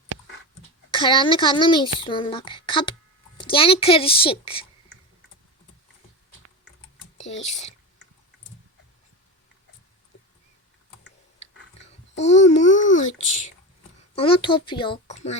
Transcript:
Karanlık anlamayın siz onu bak. Kap yani karışık. Demek istedim. O maç. Ama top yok.